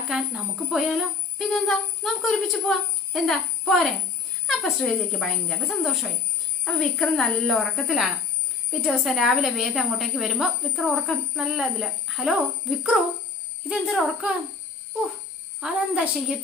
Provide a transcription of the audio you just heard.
നമുക്ക് പോയാലോ? പിന്നെന്താ, നമുക്ക് ഒരുമിച്ച് പോവാം, എന്താ പോരെ? അപ്പൊ ശ്രീജയ്ക്ക് ഭയങ്കര സന്തോഷമായി. അപ്പൊ വിക്രം നല്ല ഉറക്കത്തിലാണ്. പിറ്റേ ദിവസം രാവിലെ വേദ അങ്ങോട്ടേക്ക് വരുമ്പോ വിക്രം ഉറക്കം നല്ല ഇതില്. ഹലോ വിക്രു, ഇതെന്തൊരു ഉറക്കം? ഓ, അതെന്താ?